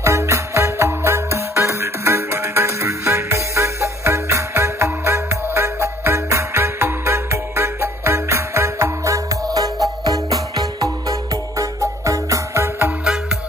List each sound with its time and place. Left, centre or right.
0.0 s music: right
9.1 s music: right
10.0 s music: right
13.0 s music: centre